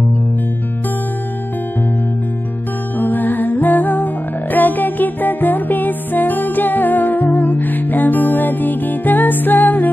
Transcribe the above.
Walau raga kita terpisah jauh, namun hati kita selalu.